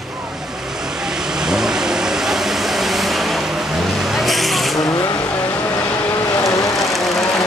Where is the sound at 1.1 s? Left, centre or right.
Centre.